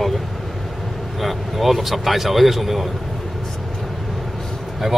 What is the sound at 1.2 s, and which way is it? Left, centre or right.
Speech, centre.